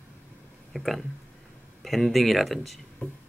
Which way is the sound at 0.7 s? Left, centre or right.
Centre.